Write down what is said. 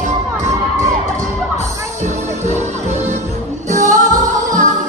No.